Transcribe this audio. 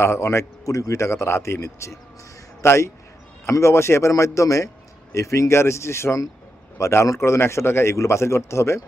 অনেক কোটি কোটি টাকা তারা হাতিয়ে নিচ্ছে। তাই আমি প্রবাসী অ্যাপের মাধ্যমে এই ফিঙ্গার রেজিস্ট্রেশন বা ডাউনলোড করার জন্য 100 টাকা এগুলো বাতিল করতে হবে।